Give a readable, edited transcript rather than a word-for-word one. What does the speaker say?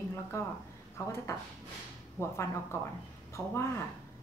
แล้วก็เขาก็จะตัด หัวฟันออกก่อน เพราะว่า